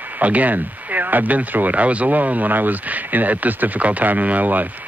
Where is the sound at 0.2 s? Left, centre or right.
Right.